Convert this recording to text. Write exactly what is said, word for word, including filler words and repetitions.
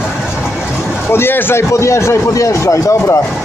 Podjeżdżaj, podjeżdżaj, podjeżdżaj, dobra.